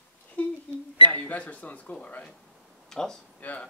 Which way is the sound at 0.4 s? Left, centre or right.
Left.